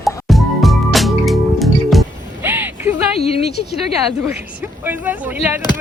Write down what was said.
Kızlar 22 kilo geldi bagajım. O yüzden şimdi ileride.